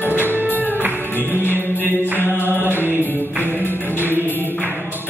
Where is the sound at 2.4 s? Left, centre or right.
Right.